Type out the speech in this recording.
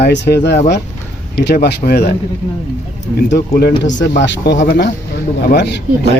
আইস হয়ে যায়, আবার হিটে বাষ্প হয়ে যায়। কিন্তু কুল্যান্ট হচ্ছে বাষ্প হবে না, আবার।